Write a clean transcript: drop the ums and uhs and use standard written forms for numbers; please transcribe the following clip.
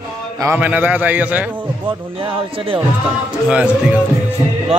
আমাৰ মেনেজাৰ যাই আছে। বৰ ধুনীয়া হৈছে দেই অনুষ্ঠান। হয়, ঠিক আছে, ঠিক আছে।